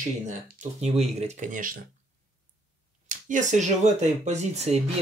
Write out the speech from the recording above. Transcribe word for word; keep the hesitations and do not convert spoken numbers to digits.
Ничейная. Тут не выиграть, конечно. Если же в этой позиции.